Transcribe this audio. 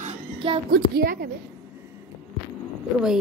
क्या कुछ गिरा क्या बे? और भाई।